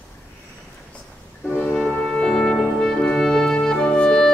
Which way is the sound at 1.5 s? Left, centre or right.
Left.